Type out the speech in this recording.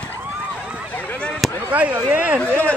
Que no caiga, bien, bien.